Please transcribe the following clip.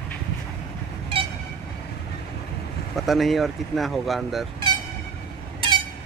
पता नहीं और कितना होगा अंदर।